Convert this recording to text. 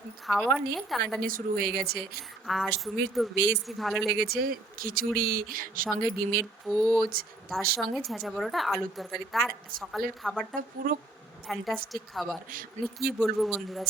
খাওয়া নিয়ে টানাটানি শুরু হয়ে গেছে। আর সুমির তো বেশি ভালো লেগেছে খিচুড়ি, সঙ্গে ডিমের পোচ, তার সঙ্গে ছেঁচা পরোটা, আলুর তরকারি। তার সকালের খাবারটা পুরো ফ্যান্টাস্টিক খাবার, মানে কী বলবো বন্ধুরা।